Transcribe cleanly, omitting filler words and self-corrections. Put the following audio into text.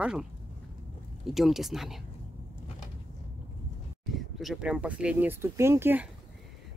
Покажем. Идемте с нами. Уже прям последние ступеньки.